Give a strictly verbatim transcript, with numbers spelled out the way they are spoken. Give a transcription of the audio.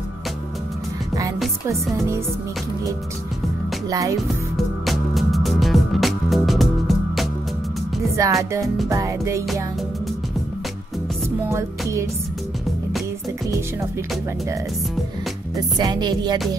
And this person is making it live. These are done by the young small kids. It is the creation of Little Wonders. The sand area they